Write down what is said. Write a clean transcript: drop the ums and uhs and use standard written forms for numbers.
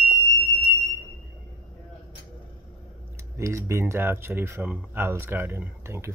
These beans are actually from Al's Garden. Thank you.